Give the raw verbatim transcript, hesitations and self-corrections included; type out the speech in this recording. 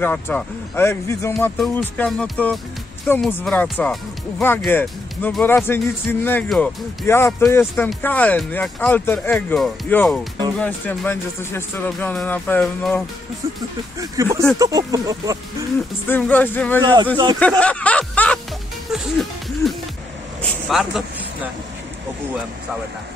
Gracza. A jak widzą Mateuszka, no to kto mu zwraca uwagę? No bo raczej nic innego. Ja to jestem K N, jak alter ego. Yo. Tym gościem będzie coś jeszcze robione na pewno. Chyba z tobą. Z tym gościem będzie coś... Tak, tak, tak. Bardzo pyszne ogółem całe tak.